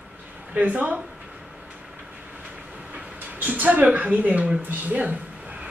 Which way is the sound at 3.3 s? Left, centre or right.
Right.